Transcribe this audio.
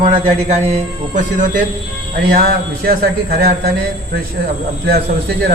प्रमाणात या ठिकाणी उपस्थित होते आणि या विषयासाठी खऱ्या अर्थाने आपल्या संस्थेचे.